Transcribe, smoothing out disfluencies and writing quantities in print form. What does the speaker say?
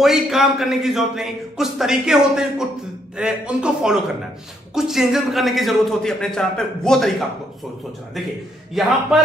कोई काम करने की जरूरत नहीं, कुछ तरीके होते हैं, कुछ उनको फॉलो करना है, कुछ चेंजेस करने की जरूरत होती है अपने चैनल पे, वो तरीका आपको सोचना। देखिए यहां पर।